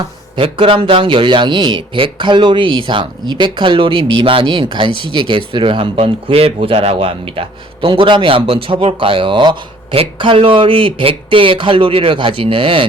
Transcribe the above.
100g당 열량이 100칼로리 이상, 200칼로리 미만인 간식의 개수를 한번 구해보자라고 합니다. 동그라미 한번 쳐볼까요? 100칼로리, 100대의 칼로리를 가지는